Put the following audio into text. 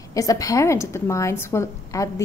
It's apparent that mines were at the